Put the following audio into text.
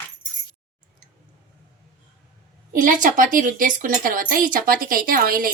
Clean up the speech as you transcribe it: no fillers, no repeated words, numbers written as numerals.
ఇలా చపాతీ రుద్దేసుకున్న తర్వాత ఈ చపాతీకి అయితే ఆయిల్.